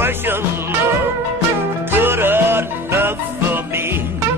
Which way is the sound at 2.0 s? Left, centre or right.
Right.